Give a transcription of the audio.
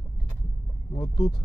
Вот тут.